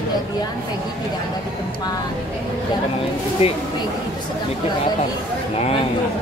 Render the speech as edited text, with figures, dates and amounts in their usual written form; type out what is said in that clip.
Kejadian Pegi tidak ada di tempat. Dan Pegi itu sedang berada di Nah.